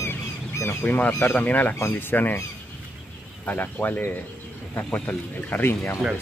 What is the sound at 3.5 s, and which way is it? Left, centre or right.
Speech, left.